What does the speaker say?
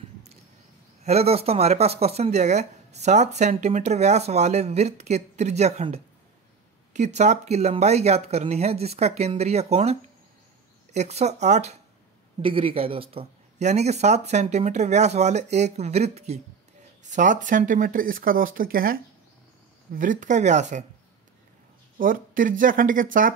Hello दोस्तों, हमारे पास question दिया गया है 7 सेंटीमीटर व्यास वाले वृत्त के त्रिज्याखंड की चाप की लंबाई ज्ञात करनी है जिसका केंद्रीय कोण 108 डिग्री का है दोस्तों। यानी कि 7 सेंटीमीटर व्यास वाले एक वृत्त की 7 सेंटीमीटर इसका दोस्तों क्या है, वृत्त का व्यास है, और त्रिज्याखंड के चाप।